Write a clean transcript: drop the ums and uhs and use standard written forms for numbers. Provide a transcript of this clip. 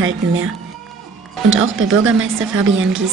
Halten mehr. Und auch bei Bürgermeister Fabian Gies.